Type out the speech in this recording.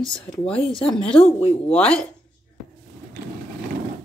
Inside, why is that metal? Wait, what?